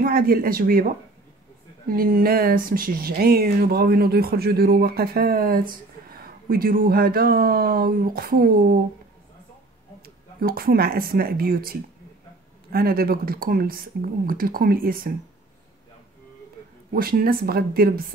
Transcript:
مجموعة ديال الأجوبة اللي الناس مشجعين وبغاو ينوضوا يخرجوا يديروا وقفات ويديروا هذا ويوقفوا مع أسماء بيوتي. أنا دابا قلت لكم الاسم. واش الناس بغات دير؟